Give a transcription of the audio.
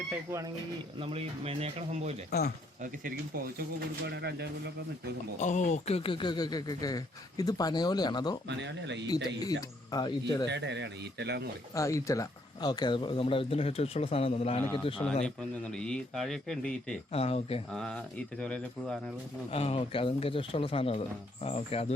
ഇട്ടേക്കുവാണെങ്കിൽ നമ്മൾ ഈ മെനേക്കണ സംഭവമില്ലേ, അതൊക്കെ ശരിക്കും പുതച്ചൊക്കെ കൊടുക്കുവാണെങ്കിൽ ഒരു 5-6 കൊല്ലമൊക്കെ നിൽക്കുന്ന സംഭവം. ഓ, okay okay okay okay okay okay. ഇത് പനയോലയാണോ അതോ? മലയാളിയല്ല, ഈറ്റ ഈറ്റ. ആ, ഈറ്റല. ഈറ്റയുടെ ഇലയാണ്, ഈറ്റല എന്ന് പറയും. ആ, ഈറ്റല. ഓക്കെ, അത് നമ്മുടെ ഇതിന് ഏറ്റവും ഇഷ്ടമുള്ള സാധനം തോന്നുന്നു, ആനയ്ക്ക് ഏറ്റവും ഇഷ്ടമുള്ള സാധനം. ആന എപ്പോഴും നിന്നുണ്ട്. ഈ താഴെയൊക്കെ ഉണ്ട് ഈറ്റേ. ആ, ഓക്കെ. ആ ഈറ്റ ചോലയിൽ എപ്പോഴും ആനകൾ. ആ, ഓക്കെ, അത് എനിക്ക് ഏറ്റവും ഇഷ്ടമുള്ള സാധനം അത്. ആ, ഓക്കെ, അത്.